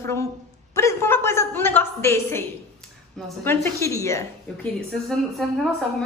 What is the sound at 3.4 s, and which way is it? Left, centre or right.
A woman's voice, centre.